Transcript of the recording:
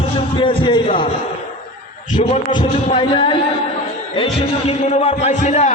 সুযোগ পেয়েছি এইবার। সুবর্ণ সুযোগ পাই নাই, এই সুযোগ কি কোনোবার পাইছিলাম?